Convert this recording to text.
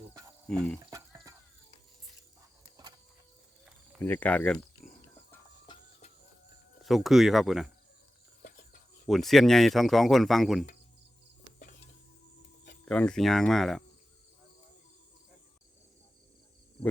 บรรยากาศก็ทรงคืออยู่ครับพุ่นนะ พุ่นเซียนใหญ่สองคนฟังพุ่น กำลังสิย่างมาแล้ว